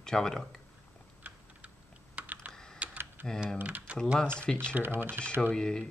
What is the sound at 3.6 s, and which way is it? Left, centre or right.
Speech, right.